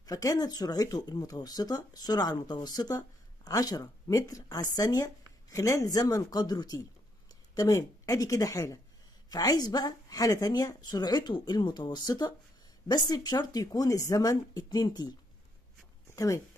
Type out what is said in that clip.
فكانت سرعته المتوسطة، السرعة المتوسطة 10 متر على الثانية خلال زمن قدره t. تمام، ادي كده حالة. فعايز بقى حالة تانية سرعته المتوسطة بس بشرط يكون الزمن 2 t. تمام.